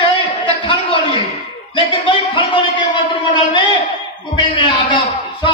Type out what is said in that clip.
है तो खड़गोली है, लेकिन वही खड़गोली के मंत्रिमंडल में भूपेंद्र यादव।